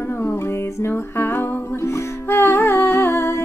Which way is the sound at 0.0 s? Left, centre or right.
Left.